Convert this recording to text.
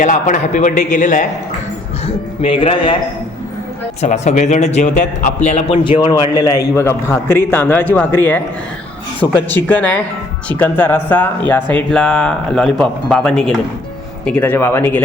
त्याला आपण happy birthday केलेला आहे. मेघराज आहे. चला, सगळेजण जेवत आहेत, आपल्याला पण जेवण वाढलेलं आहे. ही बघा भाकरी, तांदळाची भाकरी आहे, सुकं चिकन आहे, चिकनचा रस्सा, या साईडला लॉलीपॉप बाबांनी केले, निकिताच्या बाबांनी केले.